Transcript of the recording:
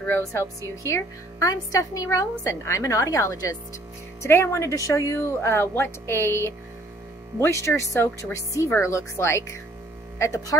Rose Helps You Hear. I'm Stephanie Rose and I'm an audiologist. Today I wanted to show you what a moisture-soaked receiver looks like at the part.